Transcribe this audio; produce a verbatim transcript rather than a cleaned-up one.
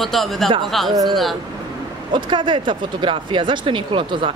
Po tome, da, da po haosu, da. Od kada je ta fotografija? Zašto je Nikola to